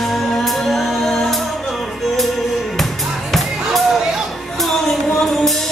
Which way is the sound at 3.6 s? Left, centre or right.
Centre.